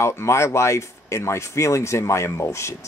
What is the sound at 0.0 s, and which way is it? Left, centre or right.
Speech, left.